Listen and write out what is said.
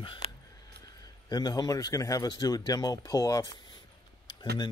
And the homeowner's going to have us do a demo pull off and then